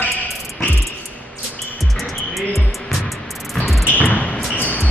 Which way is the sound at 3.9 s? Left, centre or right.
Left.